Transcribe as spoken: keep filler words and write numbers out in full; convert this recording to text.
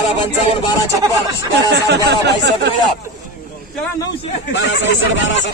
पंचावन्न, बारा छप्पन, बारा साठ, बारा बासष्ट रुपया, बारा चौसष्ट, बारा.